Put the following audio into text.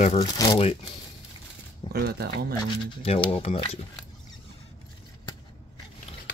Whatever. Oh, wait. What about that All Might one right there? Yeah, we'll open that too.